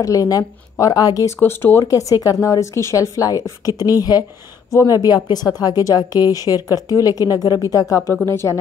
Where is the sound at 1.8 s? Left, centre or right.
Left.